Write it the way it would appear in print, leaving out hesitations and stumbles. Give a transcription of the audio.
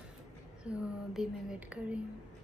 तो अभी मैं वेट कर रही हूँ।